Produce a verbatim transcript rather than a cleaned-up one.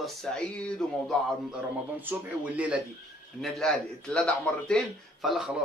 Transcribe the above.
السعيد وموضوع رمضان صبحي والليلة دي. النادي الأهلي اتلدع مرتين، فلا خلاص.